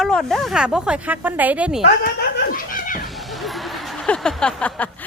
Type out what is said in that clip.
โลดเด้อค่ะบ่ค่อยคักปานใดเด้นี่